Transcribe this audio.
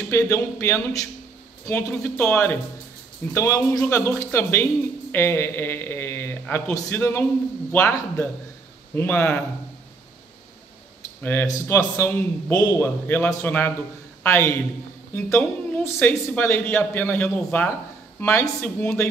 Perdeu um pênalti contra o Vitória. Então é um jogador que também a torcida não guarda uma situação boa relacionado a ele. Então não sei se valeria a pena renovar, mas segundo a